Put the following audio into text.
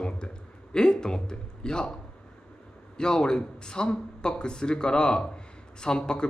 思って、えと思って、いや、俺3泊するから3泊。